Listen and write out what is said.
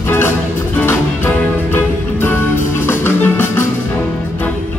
(no speech)